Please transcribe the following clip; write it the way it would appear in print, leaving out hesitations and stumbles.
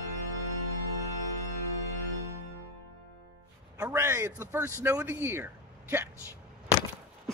Hooray, it's the first snow of the year. Catch.